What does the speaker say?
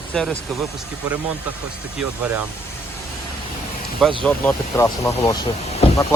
Сервіска, випуски по ремонтах, ось такий от варіант. Без жодного підкрасу, наголошую.